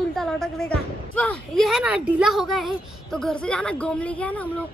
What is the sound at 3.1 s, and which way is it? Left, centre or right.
Speech, centre.